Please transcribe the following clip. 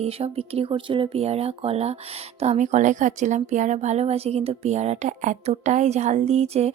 এসব বিক্রি করছিল, পেয়ারা, কলা। তো আমি কলাই খাচ্ছিলাম, পেয়ারা ভালোবাসি, কিন্তু পেয়ারাটা এতটাই ঝাল দিয়েছে।